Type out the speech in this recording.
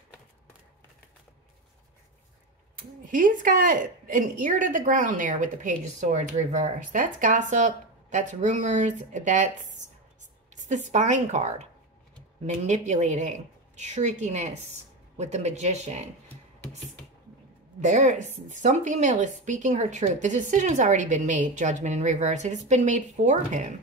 He's got an ear to the ground there with the Page of Swords reversed. That's gossip. That's rumors. That's the spying card. Manipulating. Trickiness with the Magician. Some female is speaking her truth. The decision's already been made, Judgment in reverse. It's been made for him.